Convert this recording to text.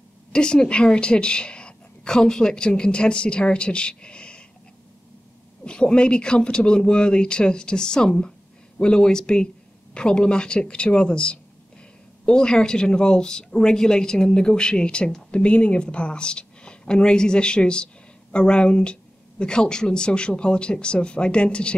Dissonant heritage, conflict and contested heritage, what may be comfortable and worthy to some will always be problematic to others. All heritage involves regulating and negotiating the meaning of the past and raises issues around the cultural and social politics of identity.